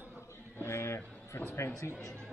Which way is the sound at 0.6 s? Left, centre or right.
Left.